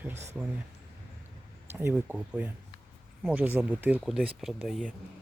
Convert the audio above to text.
Херсоні. І викопує. Може, за бутилку десь продає.